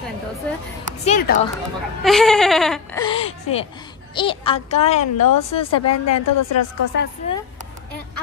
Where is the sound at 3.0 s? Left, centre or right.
Centre.